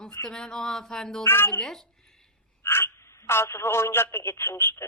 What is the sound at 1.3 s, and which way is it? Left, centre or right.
Speech, left.